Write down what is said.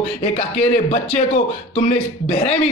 एक अकेले बच्चे को तुमने इस बेरहमी।